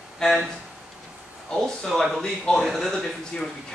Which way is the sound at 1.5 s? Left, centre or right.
Centre.